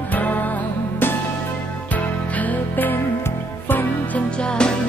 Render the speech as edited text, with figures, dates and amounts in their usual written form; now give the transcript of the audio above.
ห่าง เธอเป็นฝันจางๆ